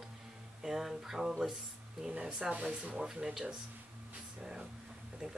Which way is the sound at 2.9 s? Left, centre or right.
Centre.